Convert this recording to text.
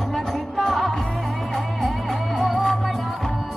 लगता है। बड़ा।